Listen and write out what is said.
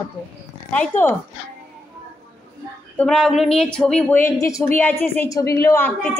মতো, তাই তো? তোমরা ওগুলো নিয়ে ছবি, বইয়ের যে ছবি আছে সেই ছবিগুলোও আঁকতে।